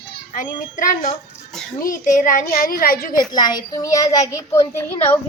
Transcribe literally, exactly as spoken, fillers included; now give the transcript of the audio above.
आणि मित्रांनो, मी इथे राणी आणि राजू घेतला आहे. तुम्ही या जागी कोणतेही नाव घेऊ.